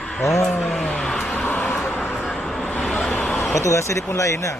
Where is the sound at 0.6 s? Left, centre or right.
Left.